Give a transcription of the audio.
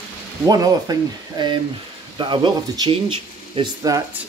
One other thing that I will have to change is that